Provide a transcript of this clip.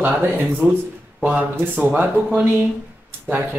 قرار امروز با هم دیگه صحبت بکنیم. در.